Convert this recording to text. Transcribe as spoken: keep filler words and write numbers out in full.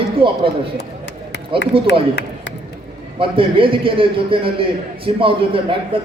ಇತ್ತು ಆ ಪ್ರದರ್ಶನ ಅದ್ಭುತವಾಗಿತ್ತು. ಮತ್ತೆ ವೇದಿಕೆಯ ಜೊತೆಯಲ್ಲಿ ಸಿಂಹ ಅವ್ರ ಜೊತೆ ಮ್ಯಾಕ್ಬೆತ್.